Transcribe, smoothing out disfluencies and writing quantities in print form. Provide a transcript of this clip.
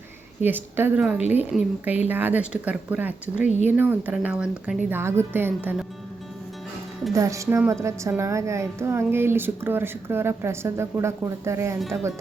ಎಷ್ಟಾದರೂ ಆಗಲಿ ನಿಮ್ಮ ಕೈಲಾದಷ್ಟು ಕರ್ಪೂರ ಹಚ್ಚಿದ್ರೆ ಏನೋ ಒಂಥರ ನಾವು ಅಂದ್ಕೊಂಡಿದ್ದು ಆಗುತ್ತೆ ಅಂತ. ದರ್ಶನ ಮಾತ್ರ ಚೆನ್ನಾಗಾಯಿತು. ಹಾಗೆ ಇಲ್ಲಿ ಶುಕ್ರವಾರ ಶುಕ್ರವಾರ ಪ್ರಸಾದ ಕೂಡ ಕೊಡ್ತಾರೆ ಅಂತ.